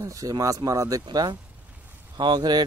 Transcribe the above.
সে মাছ মারা দেখবা। হামাকের।